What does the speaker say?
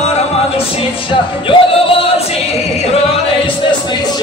Madušića, joj dolazi, rane iz Teslića.